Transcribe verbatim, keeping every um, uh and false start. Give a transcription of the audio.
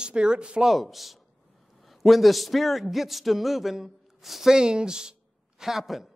Spirit flows. When the Spirit gets to moving, things happen.